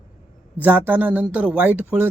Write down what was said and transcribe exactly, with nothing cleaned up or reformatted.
जाताना नंतर वाईट फळं.